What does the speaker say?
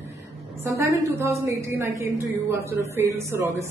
Sometime in 2018, I came to you after a failed surrogacy.